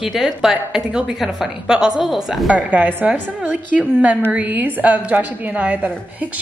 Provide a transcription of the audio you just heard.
He did, but I think it'll be kind of funny, but also a little sad. All right guys, so I have some really cute memories of Joshy B and I that are pictures.